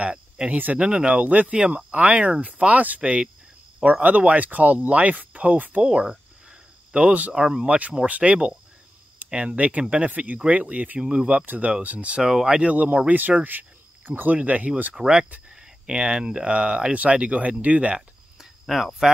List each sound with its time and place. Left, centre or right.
0.0 s speech: right
1.2 s speech: right
5.9 s cricket: centre
7.3 s speech: centre
11.4 s speech: right
12.2 s speech: centre
12.7 s speech: right
13.4 s cricket: right
14.3 s speech: right
15.0 s speech: centre
18.7 s speech: centre